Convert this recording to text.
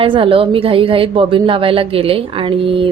काय झालं, मी घाईघाईत बॉबिन लावायला गेले आणि